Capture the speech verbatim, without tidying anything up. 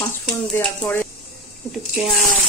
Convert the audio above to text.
পাঁচফোড়ন দেওয়ার পরে একটু পেঁয়াজ।